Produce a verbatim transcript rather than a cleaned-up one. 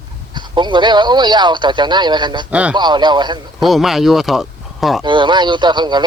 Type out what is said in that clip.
ผมก็เลยว่าโอ้ยอย่าเอาต่อเจ้านายว่าซั่นนะผมบ่เอาแล้วว่าซั่น โทรมาอยู่ว่าเถาะพ่อ เออมาอยู่แต่เพิ่นก็